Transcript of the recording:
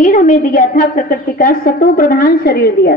हमें दिया था प्रकृति का सतो प्रधान शरीर दिया।